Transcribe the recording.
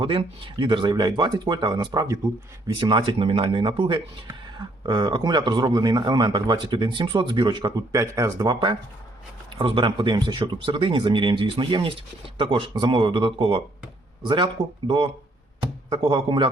Годин. Лідер заявляє 20 вольт, але насправді тут 18 номінальної напруги. Акумулятор зроблений на елементах 21700, збірочка тут 5S2P. Розберемо, подивимося, що тут всередині, заміряємо, звісно, ємність. Також замовив додатково зарядку до такого акумулятора.